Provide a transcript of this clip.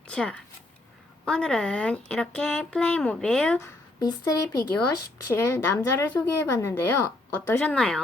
자, 오늘은 이렇게 플레이모빌 미스터리 피규어 17 남자를 소개해봤는데요. 어떠셨나요?